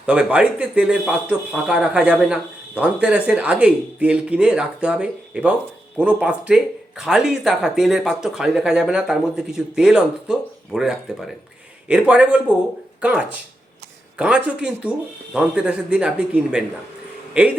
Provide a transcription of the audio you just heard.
তবে বাড়িতে তেলের পাত্র ফাঁকা রাখা যাবে না। ধনতেরাসের আগেই তেল কিনে রাখতে হবে এবং কোনো পাত্রে খালি রাখা, তেলের পাত্র খালি রাখা যাবে না, তার মধ্যে কিছু তেল অন্তত ভরে রাখতে পারেন। এরপরে বলবো কাঁচ। কাঁচও কিন্তু ধনতেরাসের দিন আপনি কিনবেন না। এই।